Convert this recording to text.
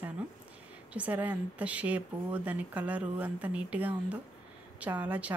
చూసారా ఎంత షేపు, దాని కలరు ఎంత నీట్గా ఉందో. చాలా.